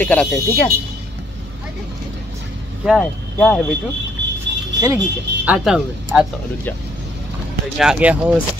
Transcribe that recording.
कराते हैं, ठीक है। क्या है, क्या है बेटू, चलेगी क्या? आता हूँ, आता हूँ, रुक जा। तो मैं आ गया हूँ।